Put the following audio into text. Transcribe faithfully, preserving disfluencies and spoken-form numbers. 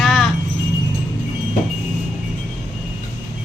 Na.